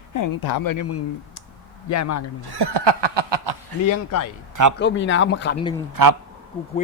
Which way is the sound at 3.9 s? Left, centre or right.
Left.